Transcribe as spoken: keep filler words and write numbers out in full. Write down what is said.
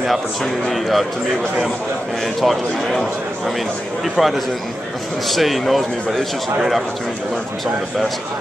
The opportunity uh, to meet with him and talk to him. And I mean, he probably doesn't say he knows me, but it's just a great opportunity to learn from some of the best.